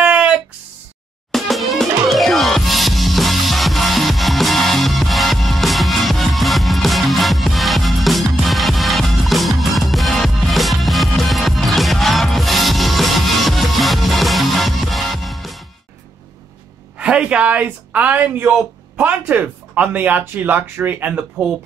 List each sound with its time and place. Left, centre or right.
0.0 s a sound: centre
1.3 s music: centre
17.0 s speech: centre